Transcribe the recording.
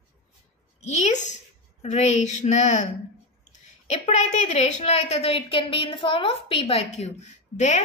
Is rational. ఎప్పుడైతే ఇది rational అవుతుందో, it can be in the form of p by q. There.